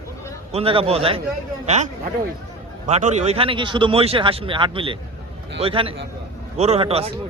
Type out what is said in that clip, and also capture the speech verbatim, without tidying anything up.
কোন জায়গা পাওয়া যায়? হ্যাঁ, ভাটরি। ওইখানে কি শুধু মহিষের হাঁস হাট মিলে? ওইখানে গরুর হাটও আছে।